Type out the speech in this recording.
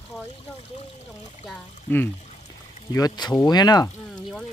Ừ. Vừa chú hết nè.